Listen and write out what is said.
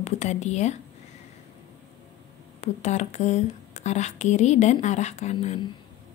Tadi ya. Putar ke arah kiri dan arah kanan.